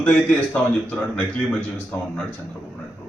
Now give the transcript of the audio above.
అయితే ఇస్తామని చెప్తున్నాడు, నకిలీ మద్యం ఇస్తామంటున్నాడు చంద్రబాబు నాయుడు.